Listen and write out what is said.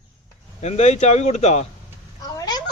എന്തായി, ചാവി കൊടുത്താ? അവിടെ.